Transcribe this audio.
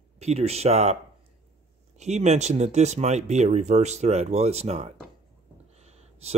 Peter's shop, he mentioned that this might be a reverse thread. Well, it's not.